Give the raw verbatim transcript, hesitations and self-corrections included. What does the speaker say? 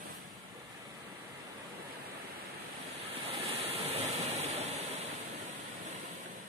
(no speech)